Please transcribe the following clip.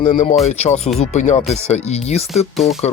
Немає часу зупинятися і їсти, то.